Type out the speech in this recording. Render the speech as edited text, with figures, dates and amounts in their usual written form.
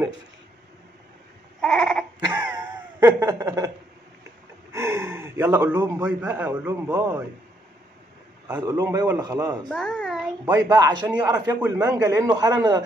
نقفل. يلا قول لهم bye بقى، قول لهم bye. هتقول لهم bye ولا خلاص؟ Bye. Bye بقى عشان يعرف ياكل مانجا، لأنه حالا.